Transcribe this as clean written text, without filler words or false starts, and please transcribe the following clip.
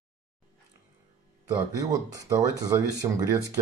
Так, и вот давайте завесим грецкий.